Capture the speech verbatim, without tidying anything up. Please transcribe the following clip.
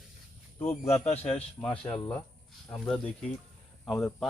টোপ গাঁথা শেষ মাশাআল্লাহ। আমরা দেখি আমাদের।